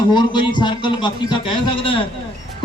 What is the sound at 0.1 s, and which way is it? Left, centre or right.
A man's voice, centre.